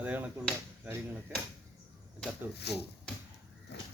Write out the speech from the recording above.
അതേ കണക്കുള്ള കാര്യങ്ങളൊക്കെ ചത്ത് പോകും.